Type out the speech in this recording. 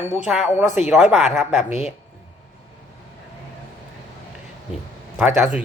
บูชาองค์ละ400 บาทครับแบบนี้ นี่พระอาจารย์สุ